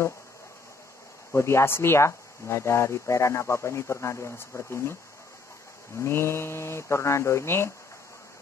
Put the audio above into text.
Bodi asli ya, nggak ada repairan apa-apa. Ini Tornado yang seperti ini. Ini Tornado ini.